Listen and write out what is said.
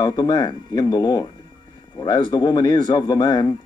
The man in the Lord. For as the woman is of the man,